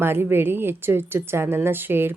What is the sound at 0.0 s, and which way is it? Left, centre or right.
Speech, right.